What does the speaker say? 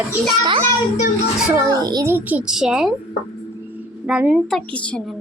So ఇది kitchen, ఇదంతా kitchen.